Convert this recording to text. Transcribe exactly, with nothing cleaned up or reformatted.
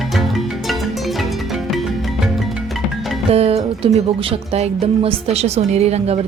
तर तुम्ही बघू शकता, एकदम मस्त अशा सोनेरी रंगावर.